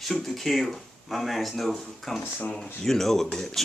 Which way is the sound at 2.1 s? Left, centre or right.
Centre.